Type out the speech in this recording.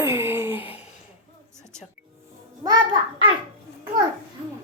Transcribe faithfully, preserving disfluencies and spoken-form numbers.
Saçak. Baba, ay, koy.